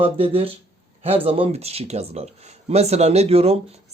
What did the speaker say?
Maddedir. Her zaman bitişik yazılır. Mesela ne diyorum?